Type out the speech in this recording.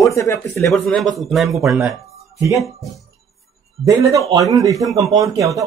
Words आपके syllabus में बस उतना ही हमको पढ़ना है, ठीक है। देख लेते हैं ऑर्गेनोलिथियम कंपाउंड क्या होता है।